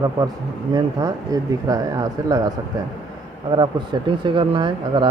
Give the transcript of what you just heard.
Main था ये दिख रहा है, यहाँ से लगा सकते हैं। अगर आपको सेटिंग से करना है, अगर।